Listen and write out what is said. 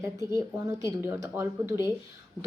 থেকে অনতি দূরে, অর্থাৎ অল্প দূরে।